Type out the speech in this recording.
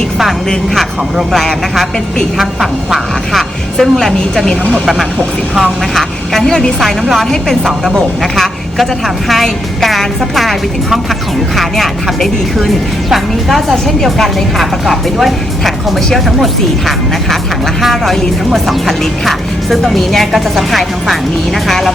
อีกฝั่งหนึ่งค่ะของโรงแรมนะคะ เป็นปีกทางฝั่งขวาค่ะ ซึ่งโรงแรมนี้จะมีทั้งหมดประมาณ 60 ห้องนะคะ การที่เราดีไซน์น้ำร้อนให้เป็น 2 ระบบนะคะ ก็จะทำให้การ supply ไปถึงห้องพักของลูกค้าเนี่ยทำได้ดีขึ้น ฝั่งนี้ก็จะเช่นเดียวกันเลยค่ะ ประกอบไปด้วยถัง commercial ทั้งหมด 4 ถังนะคะ ถังละ 500 ลิตรทั้งหมด 2,000 ลิตรค่ะ ซึ่งตรงนี้เนี่ยก็จะ supply ทางฝั่งนี้นะคะแล้ว